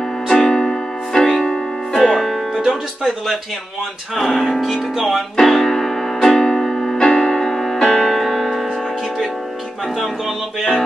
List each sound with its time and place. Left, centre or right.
0.3 s music: centre
2.0 s music: centre
2.5 s music: centre
3.0 s speech: centre
4.9 s music: centre
5.4 s piano: centre